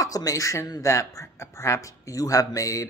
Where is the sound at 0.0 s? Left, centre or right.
Left.